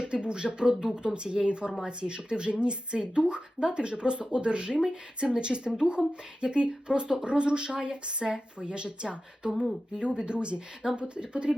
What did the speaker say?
Ти був вже продуктом цієї інформації, щоб ти вже ніс цей дух, да, ти вже просто одержимий цим нечистим духом, який просто розрушає все твоє життя. Тому, любі друзі, нам потрібно.